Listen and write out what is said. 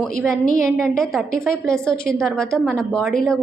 ఇవన్నీ ఏంటంటే 35+ వచ్చిన తర్వాత మన బాడీలో.